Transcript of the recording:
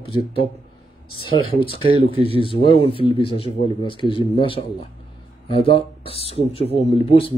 Du top، صحيح وثقيل وكيجي زويون في اللبسه. شوفوا البنات كيجي ما شاء الله. هذا خصكم تشوفوه ملبوس.